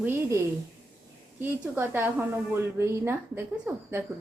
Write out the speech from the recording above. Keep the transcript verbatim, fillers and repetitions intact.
রে, কিছু কথা এখনো বলবেই না, দেখেছো? দেখো।